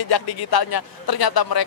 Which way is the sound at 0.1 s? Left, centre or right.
Left.